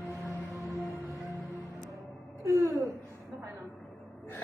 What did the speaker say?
Noch einer.